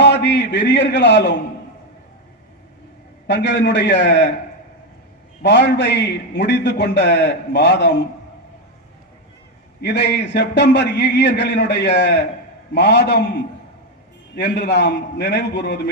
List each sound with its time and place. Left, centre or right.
0.0 s a man's voice: left
3.2 s a man's voice: left
5.4 s a man's voice: left
9.8 s a man's voice: left